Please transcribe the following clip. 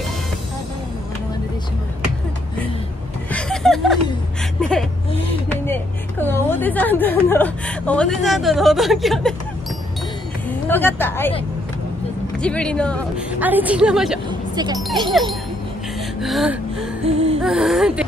ねえねえねえ、この表参道の歩道橋で。わかった。はい。ジブリの荒地の魔女。正解。